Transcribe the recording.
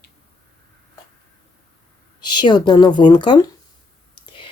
Ще одна новинка.